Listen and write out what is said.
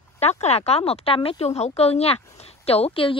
Đất là có 100 m² thổ cư nha. Chủ kêu.